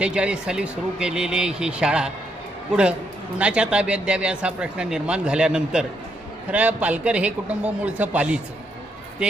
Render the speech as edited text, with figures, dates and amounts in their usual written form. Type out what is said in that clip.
48 साली सुरू केलेली ही शाळा पुढं कुणाच्या ताब्यात द्यावी असा प्रश्न निर्माण झाल्यानंतर खरं पालकर हे कुटुंब मूळचं पालीचं. ते.